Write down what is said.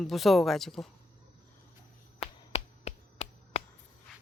무서워가지고.